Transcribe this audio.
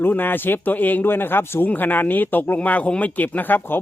รุณาเชฟตัวเองด้วยนะครับ สูงขนาดนี้ตกลงมาคงไม่เจ็บนะครับขอ